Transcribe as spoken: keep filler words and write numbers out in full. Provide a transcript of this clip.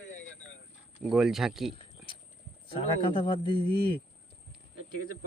গোল ঝাঁকি। সারা কাঁথা বাদ দিয়ে দি। ঠিক আছে।